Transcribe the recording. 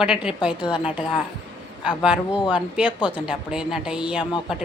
ఒకటే ట్రిప్ అవుతుంది అన్నట్టుగా ఆ బరువు అనిపించకపోతుండే. అప్పుడు ఏంటంటే ఈ అమ్మ ఒకటి.